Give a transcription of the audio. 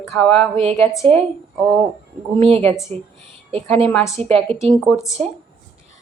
খাওয়া হয়ে গেছে, ও ঘুমিয়ে গেছে। এখানে মাসি প্যাকেটিং করছে।